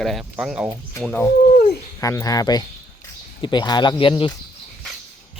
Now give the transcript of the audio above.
ก็ได้ ฟังเอา หมุนเอา หันหาไป ที่ไปหาลักเรียนอยู่